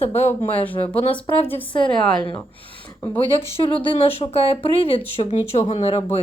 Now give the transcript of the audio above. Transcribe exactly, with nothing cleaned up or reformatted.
Себе обмежує, бо насправді все реально. Бо якщо людина шукає привід, щоб нічого не робити,